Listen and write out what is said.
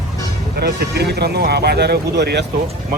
तर शेतकरी मित्रांनो, हा बाजार बुधवारी असतो.